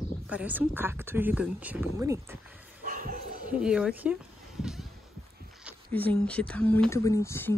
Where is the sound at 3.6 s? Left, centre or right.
Centre.